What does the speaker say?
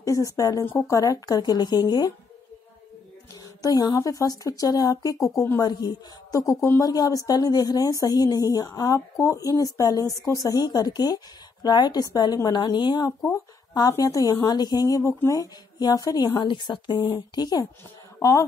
इस स्पेलिंग को करेक्ट करके लिखेंगे। तो यहाँ पे फर्स्ट पिक्चर है आपकी कुकुम्बर की। तो कुकुम्बर की आप स्पेलिंग देख रहे हैं सही नहीं है, आपको इन स्पेलिंग्स को सही करके राइट स्पेलिंग बनानी है आपको। आप या तो यहाँ लिखेंगे बुक में या फिर यहाँ लिख सकते हैं, ठीक है। और